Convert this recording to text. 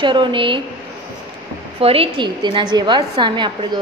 અક્ષરોને ફરીથી તેના જેવા જ સામે આપણે.